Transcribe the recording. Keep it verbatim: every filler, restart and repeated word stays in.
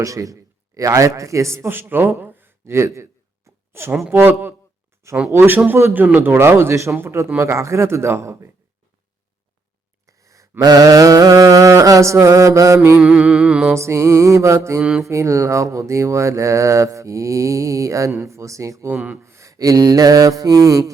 নির্ভরশীল। এই আয়াত থেকে স্পষ্ট যে সম্পদ, ওই সম্পদের জন্য দৌড়াও যে সম্পদটা তোমাকে আখিরাতে দেওয়া হবে। ما أصاب من مصيبة في الأرض ولا في أنفسكم إلا في।